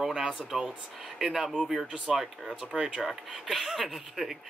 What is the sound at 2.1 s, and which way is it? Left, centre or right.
Speech, centre.